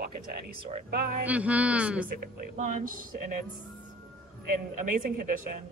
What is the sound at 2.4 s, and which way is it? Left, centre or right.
Speech, right.